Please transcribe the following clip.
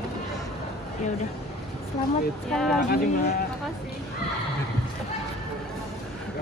Ya udah. Selamat sekali lagi. Terima kasih.